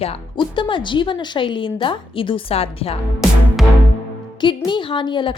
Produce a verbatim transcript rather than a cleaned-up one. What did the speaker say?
ಉತ್ತಮ ಜೀವನ ಶೈಲಿಯಿಂದ ಇದು ಸಾಧ್ಯ. ಕಿಡ್ನಿ ಹಾನಿಯ.